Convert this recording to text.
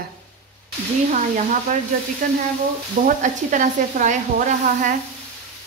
जी हाँ, यहाँ पर जो चिकन है वो बहुत अच्छी तरह से फ्राई हो रहा है।